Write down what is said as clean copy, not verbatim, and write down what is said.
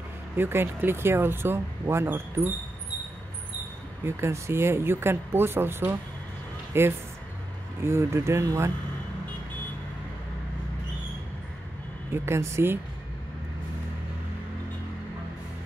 You can click here also, 1 or 2. You can see here. You can post also if you didn't want. You can see.